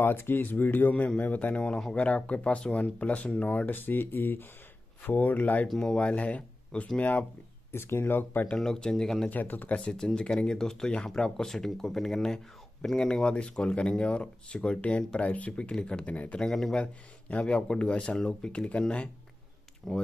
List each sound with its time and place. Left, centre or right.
0.0 s speech: left
0.4 s speech: left
5.8 s speech: centre; by 7.2 s left
7.7 s speech: left
8.5 s speech: centre
9.3 s speech: left
9.8 s speech: centre
16.1 s speech: left
16.3 s speech: centre
16.8 s speech: left
19.8 s speech: centre